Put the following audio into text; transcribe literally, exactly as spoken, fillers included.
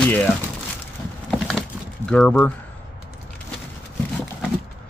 Yeah. Gerber.